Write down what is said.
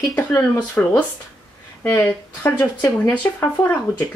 كي تدخلوا الموس في الوسط تخرجوه تسيبوه ناشف، عرفوه راه وجد.